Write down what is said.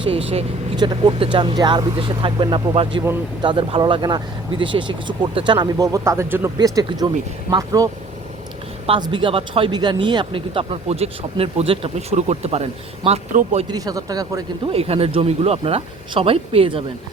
এসে কিছু একটা করতে চান, যে আর বিদেশে থাকবেন না, প্রবাস জীবন যাদের ভালো লাগে না, বিদেশে এসে কিছু করতে চান, আমি বলবো তাদের জন্য বেস্ট একটি জমি। মাত্র 5 বিঘা বা 6 বিঘা নিয়ে আপনি কিন্তু আপনার প্রজেক্ট, স্বপ্নের প্রজেক্ট আপনি শুরু করতে পারেন। মাত্র 35,000 টাকা করে কিন্তু এখানের জমিগুলো আপনারা সবাই পেয়ে যাবেন।